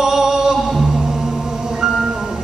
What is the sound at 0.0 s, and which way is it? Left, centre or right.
Music, centre.